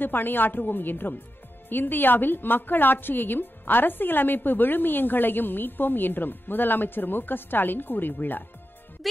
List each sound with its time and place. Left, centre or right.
0.0 s a woman's voice: left
9.0 s music: centre